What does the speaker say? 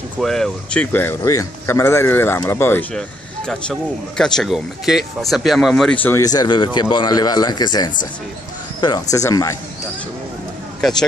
5 euro. 5 euro, via. Camera d'aria leviamola, poi. C'è cacciagomme. Cacciagomme, che sappiamo che a Maurizio non gli serve perché è buono a levarla anche senza. Sì. Però non si sa mai. Cacciagomme. Caccia.